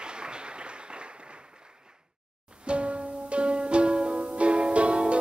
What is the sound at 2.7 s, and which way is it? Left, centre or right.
Music, right.